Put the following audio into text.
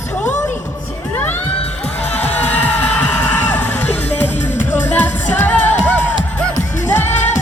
소리 질러! 비 내리는 고나처럼.